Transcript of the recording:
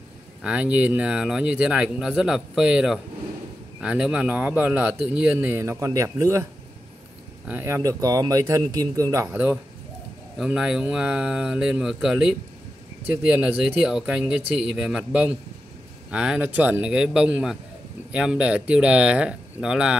Nhìn nó như thế này cũng đã rất là phê rồi. Nếu mà nó bơ lở tự nhiên thì nó còn đẹp nữa. Em được có mấy thân kim cương đỏ thôi. Hôm nay cũng lên một clip. Trước tiên là giới thiệu kênh cái chị về mặt bông. Nó chuẩn cái bông mà em để tiêu đề ấy, đó là.